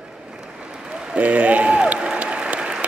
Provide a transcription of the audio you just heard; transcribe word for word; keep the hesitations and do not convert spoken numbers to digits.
Eh,